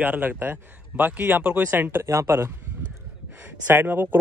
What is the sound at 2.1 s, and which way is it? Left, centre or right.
Speech, right.